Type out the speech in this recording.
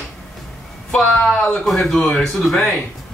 Fala, corredores, tudo bem?